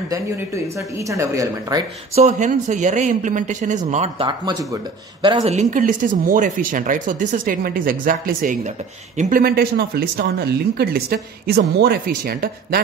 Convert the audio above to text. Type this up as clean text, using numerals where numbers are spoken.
Then you need to insert each and every element, right? So hence array implementation is not that much good, whereas a linked list is more efficient, right? So this statement is exactly saying that implementation of list on a linked list is a more efficient than